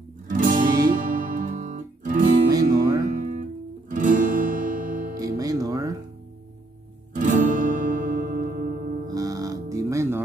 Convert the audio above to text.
G, A minor, A minor, D minor.